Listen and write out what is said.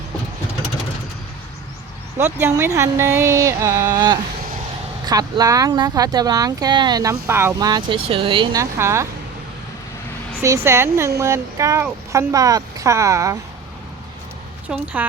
รถยังไม่ทันได้ ขัดล้างนะคะ จะล้างแค่น้ำเปล่ามาเฉยๆนะคะ 419,000 บาทค่ะ ช่วงท้าย